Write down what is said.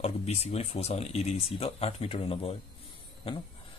अर्को बिसीको पनि 4 छ भने एडिसी त 8 मिटर हुन भयो, होइन?